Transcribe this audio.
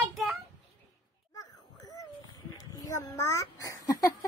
Gambar.